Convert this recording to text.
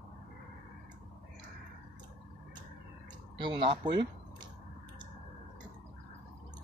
Jó nápolyi.